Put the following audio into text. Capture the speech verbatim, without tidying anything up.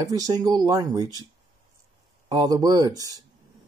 Every single language are the words.